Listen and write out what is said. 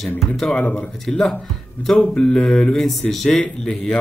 الجميع. نبداو على بركة الله. نبداو ب l'ENCG اللي هي.